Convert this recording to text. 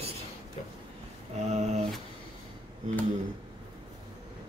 Yep.